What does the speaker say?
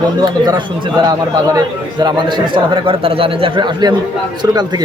বন্ধু বান্ধব যারা শুনছে, যারা আমার বাজারে, যারা আমাদের সাথে চলাফেরা করে, তারা জানে যে আসলে আমি ছোটকাল থেকে।